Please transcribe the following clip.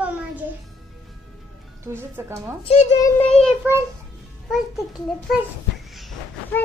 माझे. तुझेच का मग? तुझे नाही, फल फल तिकले फल.